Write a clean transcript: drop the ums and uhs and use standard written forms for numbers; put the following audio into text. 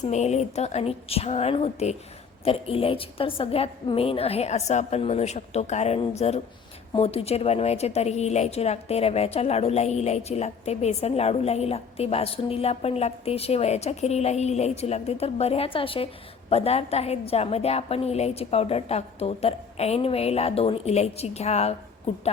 Smell येतं आणि छान होते. तर इलायची तर सगळ्यात मेन आहे असं आपण म्हणू शकतो, कारण जर मोतीचूर बनवायचे तरीही इलायची लागते, रव्याच्या लाडूलाही इलायची लागते, बेसन लाडूलाही लागते, बासुंदीला पण लागते, शेवयाच्या खिरीलाही इलायची लागते. तर बऱ्याच असे पदार्थ आहेत ज्यामध्ये आपण इलायची पावडर टाकतो. तर ऐन वेळेला 2 इलायची घ्या, कुटा.